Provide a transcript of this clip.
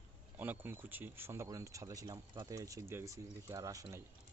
অনেকক্ষণ খুঁজছি, সন্ধ্যা পর্যন্ত ছাদে ছিলাম, রাতে চেক দিয়ে গেছি, দেখি আর আসে নাই।